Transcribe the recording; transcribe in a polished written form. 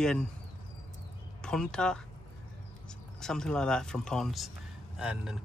Punta, something like that, from Pond's, and then.